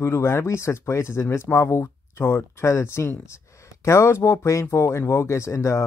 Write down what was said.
Voodoo randomly switch places in Miss Marvel trailer scenes. Carol is more painful and roguish in the